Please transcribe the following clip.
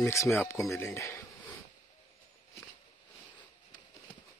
Mix में आपको मिलेंगे।